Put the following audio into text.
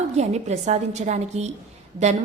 ఆరోగ్యాన్ని ప్రసాదించడానికి.